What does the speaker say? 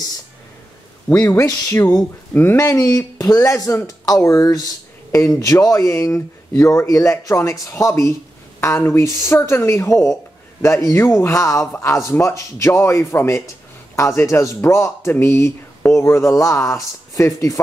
We wish you many pleasant hours enjoying your electronics hobby, and we certainly hope that you have as much joy from it as it has brought to me over the last 55